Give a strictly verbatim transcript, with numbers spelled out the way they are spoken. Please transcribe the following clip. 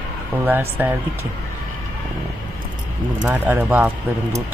Halılar serdi ki. Bunlar araba altlarında.